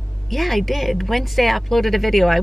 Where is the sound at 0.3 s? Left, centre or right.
Centre.